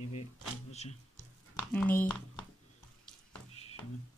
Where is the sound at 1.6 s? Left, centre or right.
Centre.